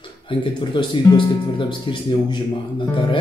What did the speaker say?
Ant ketvirtos stygos ketvirtam skirsnyje užima nata re.